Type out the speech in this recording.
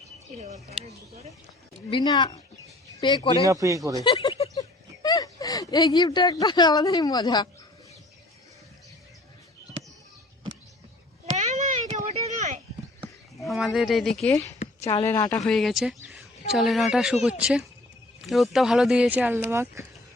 বিনা pay করে। বিনা pay করে। এই গিফটটা একটা আলাদাই মজা। আমাদের এদিকে চালের আটা হয়ে গেছে, চালের আটা শুকোচ্ছে। রোদটা ভালো দিয়েছে আল্লাহপাক।